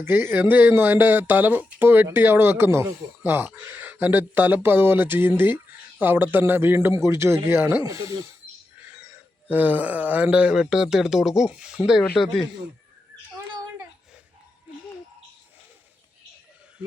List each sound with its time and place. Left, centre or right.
0.0 s speech: right
7.9 s speech: right
9.5 s speech: right
12.1 s speech: centre